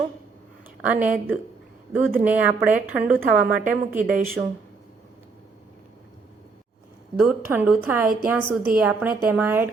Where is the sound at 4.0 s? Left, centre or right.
Right.